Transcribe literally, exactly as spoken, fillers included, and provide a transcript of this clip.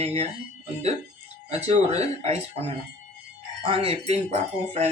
வந்து வச்சு ஒரு ரைஸ் பண்ணலாம். வாங்க, எப்படின்னு பார்ப்போம் ஃப்ரெண்ட்ஸ்.